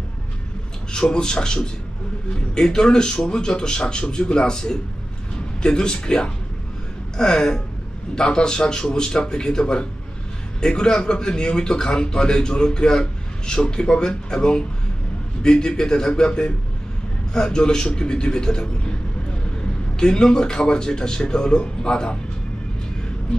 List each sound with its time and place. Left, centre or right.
0.9 s a man's voice: centre
20.0 s a man's voice: centre